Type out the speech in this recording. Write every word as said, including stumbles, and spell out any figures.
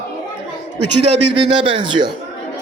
Üçü de birbirine benziyor.